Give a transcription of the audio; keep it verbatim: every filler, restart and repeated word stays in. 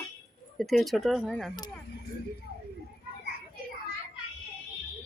এর থেকে ছোট হয় না।